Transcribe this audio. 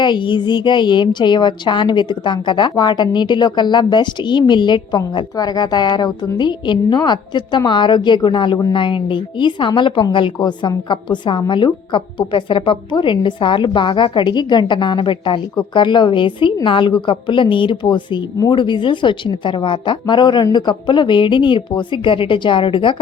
ఈజీగా ఏం చేయవచ్చా అని వెతుకుతాం కదా, వాటన్నిటిలో కల్లా బెస్ట్ ఈ మిల్లెట్ పొంగల్. త్వరగా తయారవుతుంది. ఎన్నో అత్యుత్తమ ఆరోగ్య గుణాలు ఉన్నాయండి. ఈ సామల పొంగల్ కోసం కప్పు సామలు, కప్పు పెసరపప్పు 2 సార్లు బాగా కడిగి గంట నానబెట్టాలి. కుక్కర్లో వేసి 4 కప్పుల నీరు పోసి 3 విజిల్స్ వచ్చిన తర్వాత మరో 2 కప్పుల వేడి నీరు పోసి గరిటె జారుడుగా